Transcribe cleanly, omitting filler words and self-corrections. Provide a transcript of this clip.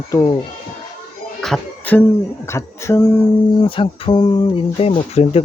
또 같은 상품인데 뭐 브랜드가.